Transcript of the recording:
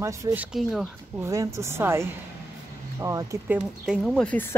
Mais fresquinho, o vento sai. Ó, aqui tem uma.